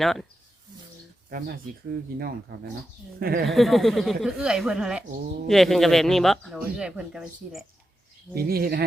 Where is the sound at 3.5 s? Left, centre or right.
Centre.